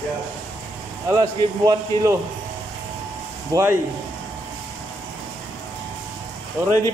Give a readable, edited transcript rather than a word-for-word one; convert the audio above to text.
Alas, give 1 kilo. Buhay. Already.